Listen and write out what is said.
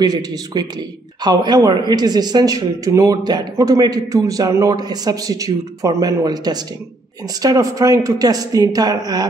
Vulnerabilities quickly. However, it is essential to note that automated tools are not a substitute for manual testing. Instead of trying to test the entire app,